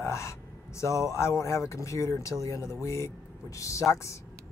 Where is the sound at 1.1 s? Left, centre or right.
Left.